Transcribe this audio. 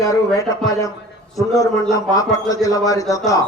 గారు వేటపాలెం, చుండూరు మండలం, బాపట్ల జిల్లా వారి జత.